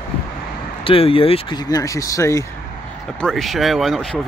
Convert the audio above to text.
Do use, because you can actually see a British Airways. Not sure if